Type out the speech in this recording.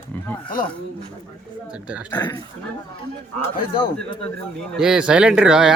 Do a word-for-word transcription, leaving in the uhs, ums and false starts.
ಏ, ಸೈಲೆಂಟ್ ಇರೋ.